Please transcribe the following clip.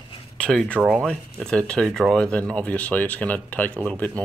too dry. If they're too dry, then obviously it's going to take a little bit more.